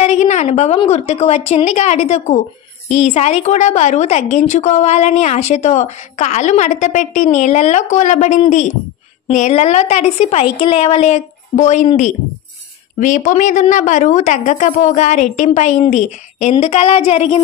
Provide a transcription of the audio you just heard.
జరిగిన అనుభవం గుర్తుకు వచ్చింది గాడిదకు. ఈసారి కూడా బరువు తగ్గించుకోవాలని ఆశతో కాలు మడతపెట్టి నీళ్లల్లో కూలబడింది. నీళ్లల్లో తడిసి పైకి లేవలేబోయింది. వీపు మీదున్న బరువు తగ్గకపోగా రెట్టింపయింది. ఎందుకలా జరిగింది?